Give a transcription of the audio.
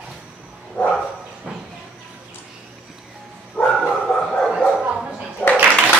Calma, gente.